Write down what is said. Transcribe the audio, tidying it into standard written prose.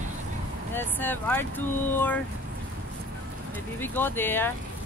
Let's have our tour. Maybe we go there.